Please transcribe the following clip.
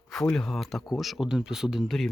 Фольга також 1 плюс 1 дорівнює.